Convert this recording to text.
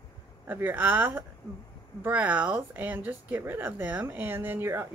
of your eyebrows and just get rid of them, and then your